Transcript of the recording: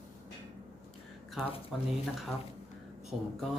ครับวันนี้นะครับ ผมก็